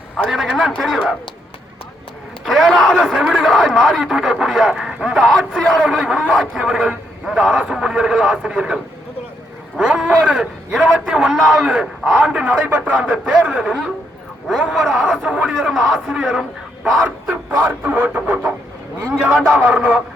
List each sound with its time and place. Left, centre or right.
0.3 s speech: centre
2.4 s a man's voice: centre
10.8 s speech: centre
11.1 s a man's voice: centre
14.7 s speech: centre
15.0 s a man's voice: centre
15.7 s speech: centre
17.8 s speech: right
19.7 s speech: right